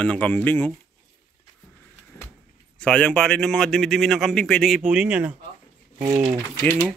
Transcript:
Ng kambing, oh. Sayang pa rin ng mga dumi-dumi ng kambing, pwedeng ipunin yan, ah. Oo, yan, oh.